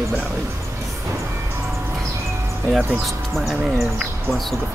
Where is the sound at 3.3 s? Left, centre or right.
Centre.